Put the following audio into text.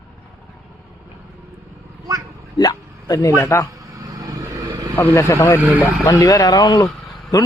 ഇല്ല, വരുന്നില്ല കേട്ടാ. അഭിലാഷേട്ടൻ വരുന്നില്ല. വണ്ടി വരാറാവണല്ലോ.